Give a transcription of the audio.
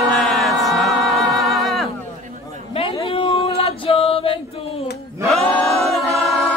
Meglio la gioventù. No!